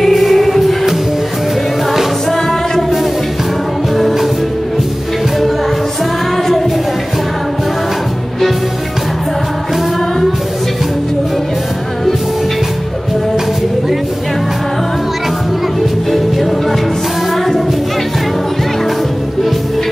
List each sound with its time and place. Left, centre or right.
0.0 s music: centre
3.9 s music: centre